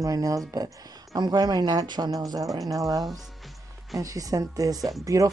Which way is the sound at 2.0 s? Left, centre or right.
Right.